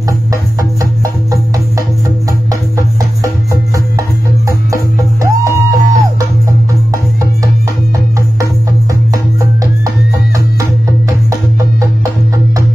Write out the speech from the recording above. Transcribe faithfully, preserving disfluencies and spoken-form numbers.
(no speech)